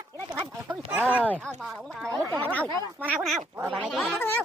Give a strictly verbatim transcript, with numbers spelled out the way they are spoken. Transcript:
Rồi. Rồi, bò nào, con nào. Rồi, ba mấy.